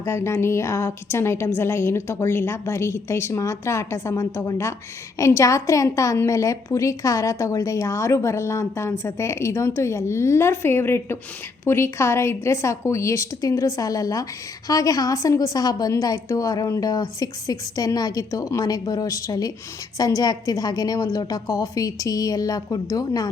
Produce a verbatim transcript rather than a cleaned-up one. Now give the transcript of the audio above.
ಹಾಗಾಗಿ ನಾನು ಈ ಕಿಚನ್ ಐಟಮ್ಸ್ ಎಲ್ಲ ಏನೂ ತೊಗೊಳ್ಳಿಲ್ಲ, ಬರೀ ಹಿತೈಷ್ ಮಾತ್ರ ಆಟ ಸಾಮಾನು ತೊಗೊಂಡ. ಆ್ಯಂಡ್ ಜಾತ್ರೆ ಅಂತ ಅಂದಮೇಲೆ ಪುರಿ ಖಾರ ತೊಗೊಳ್ದೆ ಯಾರೂ ಬರಲ್ಲ ಅಂತ ಅನಿಸುತ್ತೆ. ಇದಂತೂ ಎಲ್ಲರ ಫೇವ್ರೇಟು. ಪುರಿ ಖಾರ ಇದ್ದರೆ ಸಾಕು, ಎಷ್ಟು ತಿಂದರೂ ಸಾಲಲ್ಲ. ಹಾಗೆ ಹಾಸನ್ಗೂ ಸಹ ಬಂದಾಯಿತು. Around six six ten ಆಗಿತ್ತು ಮನೆಗೆ ಬರೋ ಅಷ್ಟರಲ್ಲಿ. ಸಂಜೆ ಆಗ್ತಿದ್ದ ಹಾಗೆಯೇ ಒಂದು ಲೋಟ ಕಾಫಿ, ಟೀ ಎಲ್ಲ ಕುಡಿದು ನಾನು.